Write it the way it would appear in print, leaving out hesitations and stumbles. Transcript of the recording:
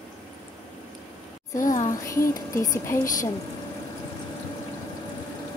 Then on heat dissipation.